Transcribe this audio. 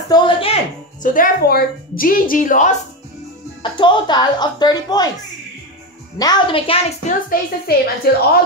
Stole again. So therefore, Gigi lost a total of 30 points. Now the mechanic still stays the same until all